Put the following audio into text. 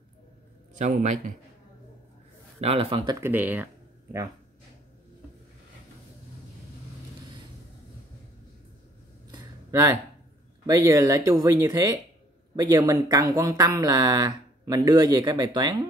60 mét này. Đó là phân tích cái đề đó. Rồi, bây giờ là chu vi như thế. Bây giờ mình cần quan tâm là mình đưa về cái bài toán.